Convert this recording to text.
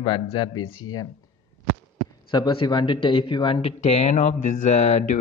WhatsApp is here. Suppose you want to, if you want to turn off this